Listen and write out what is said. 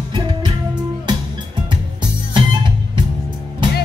(no speech)